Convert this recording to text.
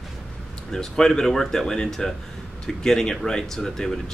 And there was quite a bit of work that went into getting it right so that they would